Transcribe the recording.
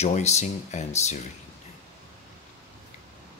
Rejoicing and serene.